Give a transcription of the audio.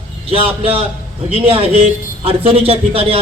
ज्या आपल्या भगिनी आहेत, अडचणीच्या ठिकाणी.